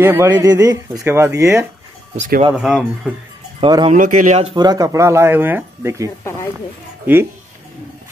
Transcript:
ये बड़ी दीदी, उसके बाद ये, उसके बाद हम। और हम लोग के लिए आज पूरा कपड़ा लाए हुए हैं, देखिए ये।